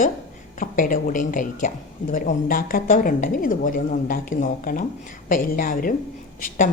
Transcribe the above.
കപ്പയുടെ കൂടെയും കഴിക്കാം. ഇതുപോലെ ഉണ്ടാക്കാത്തവരുണ്ടെങ്കിൽ ഇതുപോലെ ഒന്ന് ഉണ്ടാക്കി നോക്കണം. അപ്പോൾ എല്ലാവരും ഇഷ്ടം.